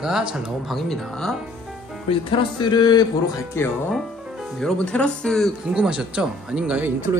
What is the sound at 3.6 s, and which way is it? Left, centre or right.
Speech, left.